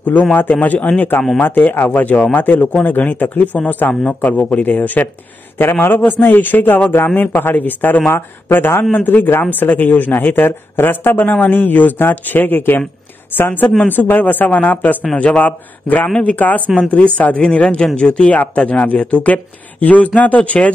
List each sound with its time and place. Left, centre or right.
0.0 s speech: left